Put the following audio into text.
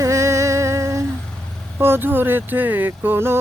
ও ধরেতে কোনো।